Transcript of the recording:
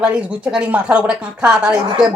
বালিশ গুচ্ছে খানি মাথার উপরে কাঁথা, তার এদিকে।